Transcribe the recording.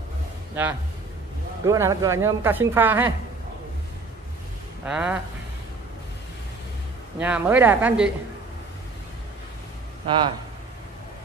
Rồi. Cửa này là cửa nhôm cao sinh pha ha. Đó. Nhà mới đẹp các anh chị. Rồi.